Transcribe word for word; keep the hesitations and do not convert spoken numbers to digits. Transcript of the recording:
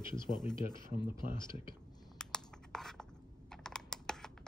Which is what we get from the plastic.